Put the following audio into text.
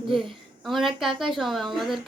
জি, আমার এক কাকা সবাই আমাদের।